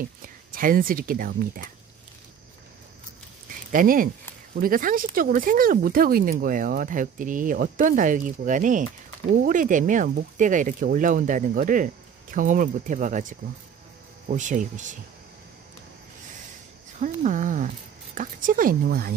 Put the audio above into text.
자연스럽게 나옵니다. 그러니까는 우리가 상식적으로 생각을 못하고 있는 거예요. 다육들이 어떤 다육이고 간에 오래되면 목대가 이렇게 올라온다는 거를 경험을 못 해봐가지고. 옷이요, 이것이. 설마 깍지가 있는 건 아니.